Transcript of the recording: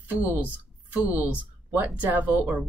Fools, fools, what devil or